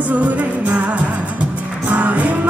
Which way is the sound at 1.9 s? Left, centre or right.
Right.